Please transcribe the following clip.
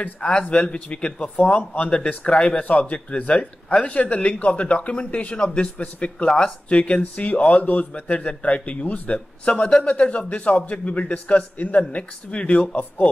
As well, which we can perform on the describe sObject result. I will share the link of the documentation of this specific class so you can see all those methods and try to use them. Some other methods of this object we will discuss in the next video, of course.